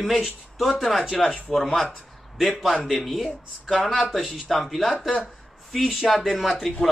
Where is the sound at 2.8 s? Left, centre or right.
Centre.